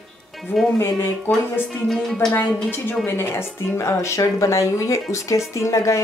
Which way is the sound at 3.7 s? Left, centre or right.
Left.